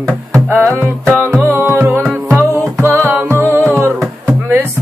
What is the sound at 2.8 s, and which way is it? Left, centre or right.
Music, right.